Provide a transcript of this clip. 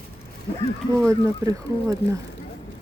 Холодно, прихолодно.